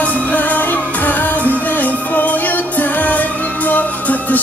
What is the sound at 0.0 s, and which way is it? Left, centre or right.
Music, left.